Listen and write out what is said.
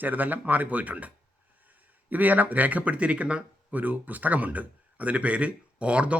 ചിലതെല്ലാം മാറിപ്പോയിട്ടുണ്ട്. ഇവയെല്ലാം രേഖപ്പെടുത്തിയിരിക്കുന്ന ഒരു പുസ്തകമുണ്ട്. അതിന്റെ പേര് ഓർദോ.